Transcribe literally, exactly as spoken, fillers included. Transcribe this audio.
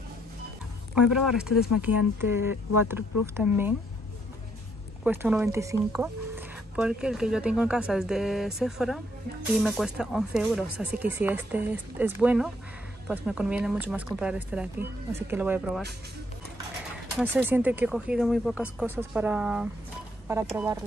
Voy a probar este desmaquillante waterproof también. Cuesta uno veinticinco porque el que yo tengo en casa es de Sephora y me cuesta once euros. Así que si este es, es bueno, pues me conviene mucho más comprar este de aquí. Así que lo voy a probar. No sé, siento que he cogido muy pocas cosas para, para probar.